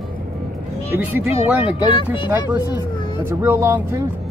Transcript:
If you see people wearing the gator tooth necklaces, that's a real long tooth.